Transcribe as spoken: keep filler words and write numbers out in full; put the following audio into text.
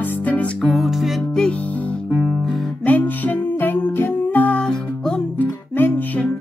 Fasten ist gut für dich. Menschen denken nach und Menschen.